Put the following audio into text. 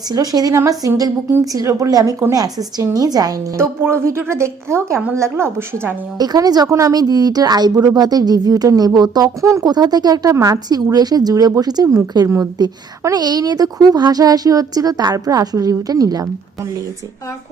ছিল। সেদিন আমার সিঙ্গেল বুকিং ছিল বলে আমি কোনো অ্যাসিস্ট্যান্ট নিয়ে যাইনি। তো পুরো ভিডিওটা দেখতে থাকো, কেমন লাগলো অবশ্যই জানিও। এখানে যখন আমি দিদিটার আইবুড়ো ভাতের রিভিউটা নেব, তখন কোথা থেকে একটা মাছি উড়ে এসে জুড়ে বসেছে মুখের মধ্যে। মানে এই নিয়ে তো খুব হাসাহাসি হচ্ছিল। তারপর আসল রিভিউটা নিলাম। কেমন লেগেছে?